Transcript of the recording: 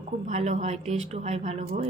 খুব ভালো হয়, টেস্টও হয় ভালো গো।